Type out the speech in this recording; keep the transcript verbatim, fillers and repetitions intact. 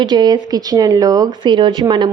J S kitchen and vlogs. ఈరోజు మనం.